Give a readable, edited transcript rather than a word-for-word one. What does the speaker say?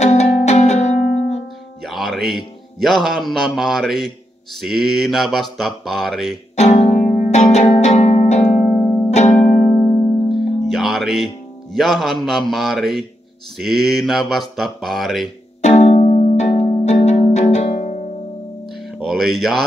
Jari ja Hanna-Mari, siinä vasta pari. Jari ja Hanna-Mari, siinä vasta pari. Oli.